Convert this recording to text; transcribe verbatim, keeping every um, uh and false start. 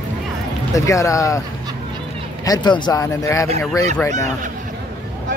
They've got uh, headphones on and they're having a rave right now.